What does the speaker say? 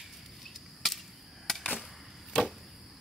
(no speech)